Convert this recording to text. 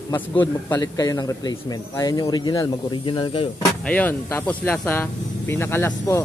Mas good magpalit kayo ng replacement. Kaya nyo original, mag-original kayo. Ayun, tapos last ha, pinaka-last po.